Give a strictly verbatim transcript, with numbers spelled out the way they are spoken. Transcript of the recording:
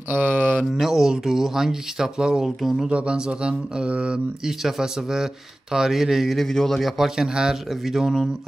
E, ne olduğu, hangi kitaplar olduğunu da ben zaten e, ilk felsefe tarihiyle ilgili videolar yaparken her videonun.